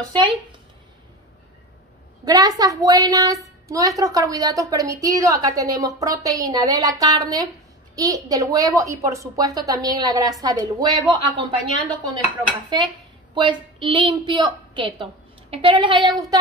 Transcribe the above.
6. Grasas buenas, nuestros carbohidratos permitidos. Acá tenemos proteína de la carne y del huevo y por supuesto también la grasa del huevo, acompañando con nuestro café pues limpio keto. Espero les haya gustado.